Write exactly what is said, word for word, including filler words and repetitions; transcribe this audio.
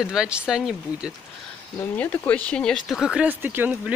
Два часа не будет. Но у меня такое ощущение, что как раз-таки он в